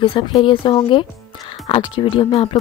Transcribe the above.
कि सब खैरियत से होंगे। आज की वीडियो में आप लोग।